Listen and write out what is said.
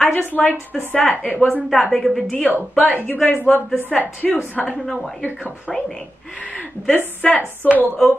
I just liked the set. It wasn't that big of a deal, but you guys loved the set too, so I don't know why you're complaining. This set sold over